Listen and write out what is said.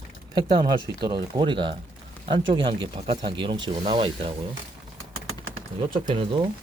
Pack down 할 수 있도록 고리가 안쪽에 한 개, 바깥에 한 개 이런 식으로 나와 있더라고요. 이쪽 편에도.